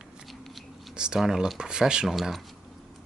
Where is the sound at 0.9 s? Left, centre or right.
Centre.